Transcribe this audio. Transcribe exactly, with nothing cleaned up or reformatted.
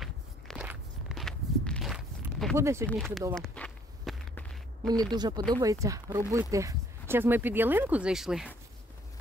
Погода сьогодні чудова. Мені дуже подобається робити. Зараз ми під ялинку зайшли.